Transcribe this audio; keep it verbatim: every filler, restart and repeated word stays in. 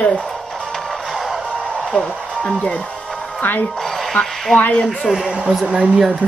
Oh, I'm dead. I, I, oh, I am so dead. Was it ninety-nine percent?